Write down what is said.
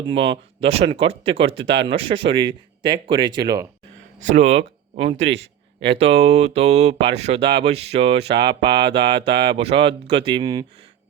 দর্শন করতে করতে তার নশ্বর শরীর ত্যাগ করেছিল। শ্লোক 29। এতৌ তৌ পার্শ্বদাবশ্য শাপাদাতা বসদ্গতিম।